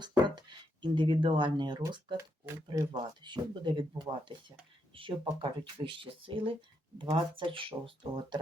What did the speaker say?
Розклад, індивідуальний розклад у приват. Що буде відбуватися? Що покажуть вищі сили 26